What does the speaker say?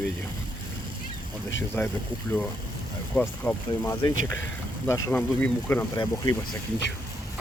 Відео. От ще зайду, куплю Костко оптовий магазинчик. Да, що нам домі муки нам треба, бо хліба закінчив.